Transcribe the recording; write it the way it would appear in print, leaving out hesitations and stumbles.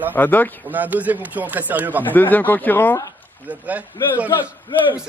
Ah Doc. On a un deuxième concurrent très sérieux par contre. Deuxième concurrent. Vous êtes prêts? Le Doc, le.